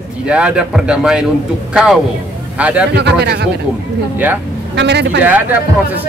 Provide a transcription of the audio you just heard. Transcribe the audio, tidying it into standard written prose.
Tidak ada perdamaian untuk kau hadapi proses hukum, ya. Kamera depan. Tidak ada proses.